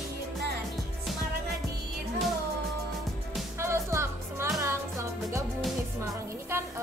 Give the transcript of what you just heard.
Nah nih, Semarang hadir. Halo. Halo Semarang, selamat bergabung nih. Semarang ini kan.